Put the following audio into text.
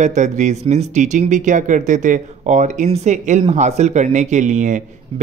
तदरीस means teaching भी क्या करते थे और इनसे इल्म हासिल करने के लिए।